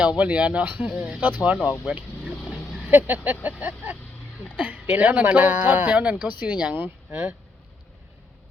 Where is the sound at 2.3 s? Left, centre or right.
Centre.